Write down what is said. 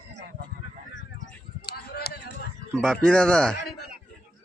ବାପି ଦାଦା।